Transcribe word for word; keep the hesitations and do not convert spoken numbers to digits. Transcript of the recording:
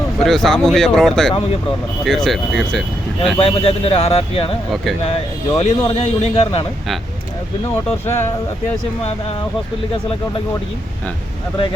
ഒരു സാമൂഹിക പ്രവർത്തകൻ. സാമൂഹിക പ്രവർത്തനം. തീർച്ചയായിട്ടും, തീർച്ചയായിട്ടും. ഞാൻ വെമ്പായം പഞ്ചായത്തിന്റെ ഒരു R R T ആണ്. ഓക്കെ. പിന്നെ ജോലി എന്ന് പറഞ്ഞാൽ യൂണിയൻകാരനാണ്. ആ പിന്നെ ഓട്ടോറിക്ഷ അത്യാവശ്യം ഹോസ്പിറ്റൽ കേസുകളൊക്കെ ഉണ്ടെങ്കിൽ ഓടിക്കും. ആ. അത്രയൊക്കെ.